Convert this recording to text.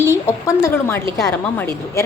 ಇಲ್ಲಿ ಒಪ್ಪಂದಗಳು ಮಾಡಲಿಕ್ಕೆ ಆರಂಭ ಮಾಡಿದರು.